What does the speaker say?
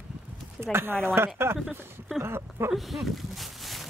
She's like, no, I don't want it.